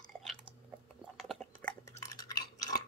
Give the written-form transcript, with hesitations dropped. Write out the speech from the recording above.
(no speech)